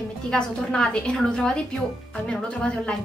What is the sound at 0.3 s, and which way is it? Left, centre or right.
Speech, centre.